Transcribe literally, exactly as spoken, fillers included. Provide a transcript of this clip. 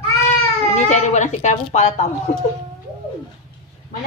Ini cara buat nasi kerabu palatau. Mana?